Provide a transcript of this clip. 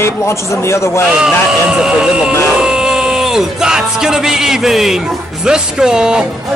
Ape launches him the other way, and that ends it for Little Mac. Oh, that's going to be even the score.